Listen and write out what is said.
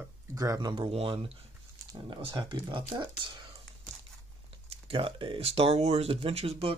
Grabbed number 1, and I was happy about that. Got a Star Wars Adventures book.